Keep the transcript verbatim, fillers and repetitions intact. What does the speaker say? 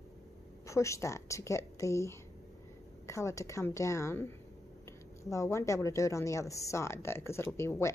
Push that to get the colour to come down. Although I won't be able to do it on the other side though, because it'll be wet.